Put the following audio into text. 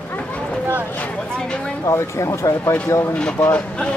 What's he doing? Oh, the camel tried to bite the elephant in the butt.